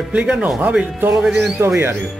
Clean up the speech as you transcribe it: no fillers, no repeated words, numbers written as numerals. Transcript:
Explícanos, Javi, todo lo que tiene en tu aviario.